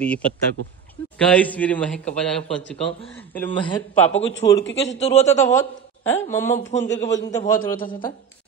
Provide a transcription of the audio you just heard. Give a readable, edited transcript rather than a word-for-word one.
ये पत्ता को। गाइस मेरे महक का पास आकर पहुंच चुका हूँ। मेरे महक पापा को छोड़ के कैसे तो रोता था बहुत है, मम्मा फोन करके बोलती था बहुत रोता था।